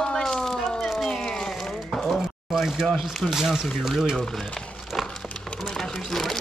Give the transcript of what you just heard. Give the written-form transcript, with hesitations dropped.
Much stuff in there. Oh my gosh, let's put it down so we can really open it. Oh my gosh, there's more.